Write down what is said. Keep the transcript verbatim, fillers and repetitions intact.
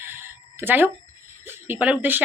তো যাই হোক, পিপলের উদ্দেশ্যে।